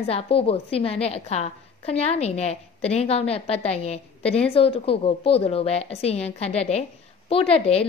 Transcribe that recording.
စာပို့ဖို့စီမံတဲ့အခါ ခမားအနေနဲ့ သတင်းကောင်းနဲ့ပတ်သက်ရင် သတင်းဆိုးတစ်ခုကိုပို့သလိုပဲ အစီရင်ခံတတ်တယ်၊ ပို့တတ်တယ်။